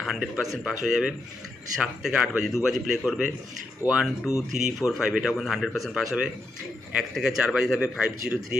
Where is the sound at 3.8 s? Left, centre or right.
Right.